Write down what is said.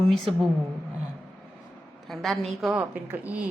มีสบู่นะคะ ทางด้านนี้ก็เป็นเก้าอี้